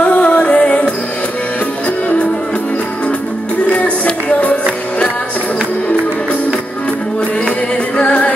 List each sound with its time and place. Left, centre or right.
0.0 s music: left
3.7 s music: left
8.0 s music: left